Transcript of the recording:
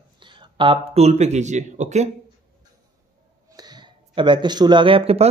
आप टूल पे कीजिए। Okay, abacus tool आ गया आपके पास।